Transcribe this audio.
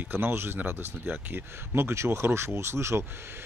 И канал «Жизнь радостный дяк». И много чего хорошего услышал.